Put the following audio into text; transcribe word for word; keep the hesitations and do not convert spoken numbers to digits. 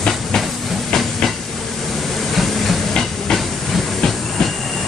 (no speech)